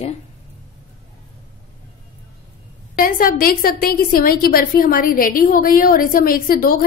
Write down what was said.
Friends, आप देख सकते हैं कि सेवई की बर्फी हमारी रेडी हो गई है और इसे हम 1 से 2 घंटे।